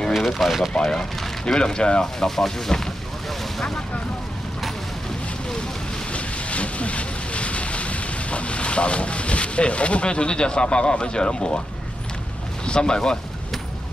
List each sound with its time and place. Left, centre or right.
0.1 s speech: centre
1.4 s speech: centre
2.1 s a sound: centre
6.1 s speech: left
12.6 s speech: left